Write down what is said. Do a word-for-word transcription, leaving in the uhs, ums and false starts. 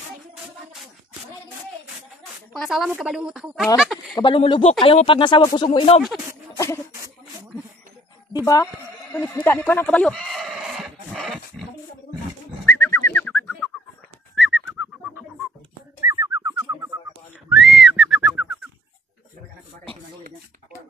Pangasawa mo kabalo mo taho. Oh, kabalo mo lubok. Ayaw mo pag nasawa kusog mo inom. Di ba? Nita ni ko ng kabayo.